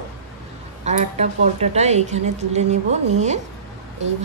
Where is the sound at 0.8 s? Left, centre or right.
Centre.